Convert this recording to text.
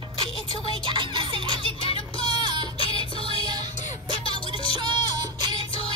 Get into it, yeah. And I said I just got a bar. Get into it, yeah. Pop out with a truck. Get into it.